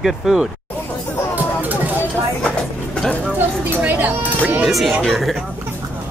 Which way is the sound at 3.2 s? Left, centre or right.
Right.